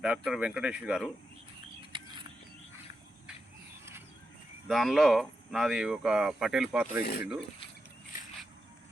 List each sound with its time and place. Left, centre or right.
0.0 s speech: centre
1.9 s a sound: right
4.7 s speech: centre
7.0 s speech: left